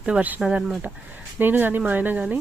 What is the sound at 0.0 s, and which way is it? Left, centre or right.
Speech, centre.